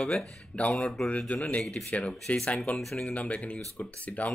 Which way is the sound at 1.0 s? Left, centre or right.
Centre.